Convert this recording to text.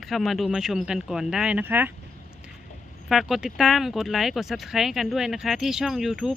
เข้ามาดูมาชมกันก่อนได้นะคะ ฝากกดติดตามกดไลค์กด Subscribe กันด้วยนะคะ ที่ช่อง YouTube.